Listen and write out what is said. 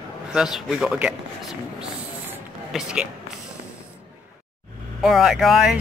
First, we got to get some biscuits. Alright guys,